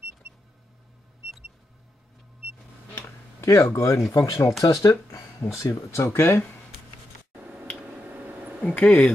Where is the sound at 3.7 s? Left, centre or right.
Left.